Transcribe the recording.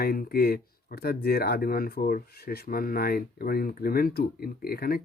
9k, অর্থাৎ জের আদিমান 4, শেষ মান 9 এবং ইনক্রিমেন্ট 2। এখানে।